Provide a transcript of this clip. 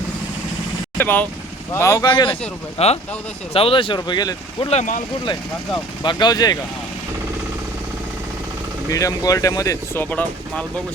भाव भाव का गेले? हा, 1400 रुपये गेले. कुठला आहे माल, कुठला आहे? भगावचे आहे का? मीडियम क्वालिटीमध्ये चोपडा माल बघू.